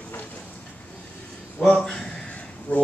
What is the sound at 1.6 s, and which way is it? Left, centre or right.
Speech, centre.